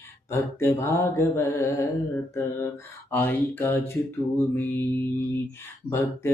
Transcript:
भक्त भागवत ऐकाच तुम्ही भक्त.